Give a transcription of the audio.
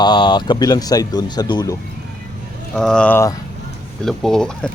Kabilang side doon sa dulo. Hello po.